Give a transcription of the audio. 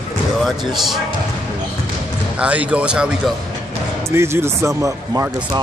You know, how he goes, how we go. I need you to sum up Marc Gasol.